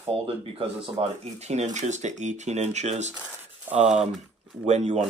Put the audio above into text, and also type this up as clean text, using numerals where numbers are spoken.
Folded because it's about 18 inches to 18 inches when you